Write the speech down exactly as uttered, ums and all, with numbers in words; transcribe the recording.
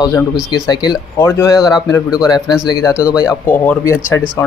Thousand rupees की cycle. और जो है अगर आप मेरे वीडियो का रेफरेंस लेके जाते हो तो भाई आपको और भी अच्छा डिस्काउंट।